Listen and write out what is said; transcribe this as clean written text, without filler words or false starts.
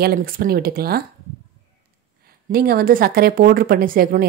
Mix பண்ணி விட்டுக்கலாம். நீங்கள் வந்து சர்க்கரையை பவுட்ரு பண்ணி சேர்க்கணும்னு.